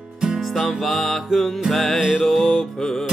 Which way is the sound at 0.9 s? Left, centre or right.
Centre.